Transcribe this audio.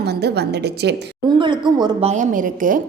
வந்துடுச்சு. உங்களுக்கும் ஒரு பயம் இருக்குது.